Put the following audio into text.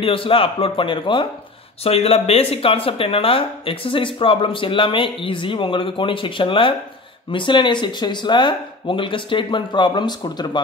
வீடியோஸில் அப்லோட் பண்ணியிருக்கோம். ஸோ இதில் பேசிக் கான்செப்ட் என்னென்னா, எக்ஸசைஸ் ப்ராப்ளம்ஸ் எல்லாமே ஈஸி உங்களுக்கு. கோனிக் செக்ஷனில் மிஸ்லேனியஸ் எக்ஸசைஸில் உங்களுக்கு ஸ்டேட்மெண்ட் ப்ராப்ளம்ஸ் கொடுத்துருப்பாங்க.